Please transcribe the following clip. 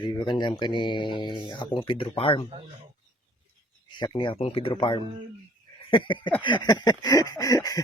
Review kanyam ken ni Apong Pedro Farm. Siak ni Apong Pedro Farm.